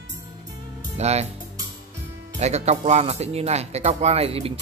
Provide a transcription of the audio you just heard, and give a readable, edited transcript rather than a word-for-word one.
Đây. Đây, cái cọc loa nó sẽ như này. Cái cọc loa này thì bình